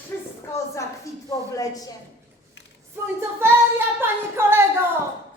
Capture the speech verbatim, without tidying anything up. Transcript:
Wszystko zakwitło w lecie. Słońcoferia, panie kolego!